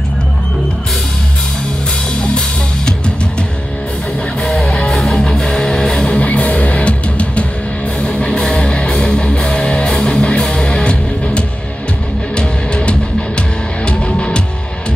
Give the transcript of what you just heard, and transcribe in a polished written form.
(no speech)